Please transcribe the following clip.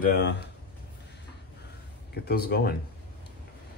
Get those going.